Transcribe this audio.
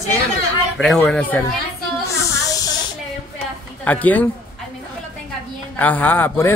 Rejuvenecer. ¿A quién? Al menos que lo tenga bien. Ajá, por eso.